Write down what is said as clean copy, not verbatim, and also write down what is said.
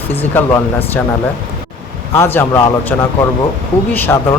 Physical wellness চ্যানেলে। আজ আমরা আলোচনা করব খুবই সাধারণ।